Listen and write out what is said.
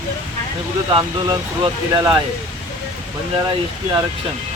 मेघदूत आंदोलन सुरुवात केलेलं आहे. बंजारा ST आरक्षण.